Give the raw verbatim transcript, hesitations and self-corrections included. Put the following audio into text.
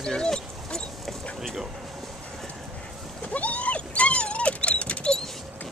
Here. There you go.